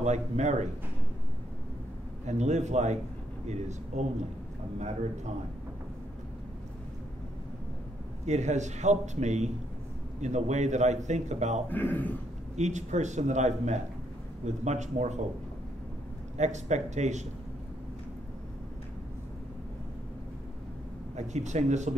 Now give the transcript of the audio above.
Like Mary and live like it is only a matter of time. It has helped me in the way that I think about each person that I've met with much more hope, expectation. I keep saying this will